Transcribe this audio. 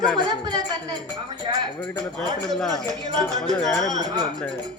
முதப்புல கண்ணன். உங்ககிட்ட நான் பேசணும்ல, அப்பதான் வேலையை முடிச்சுட்டு வந்தேன்.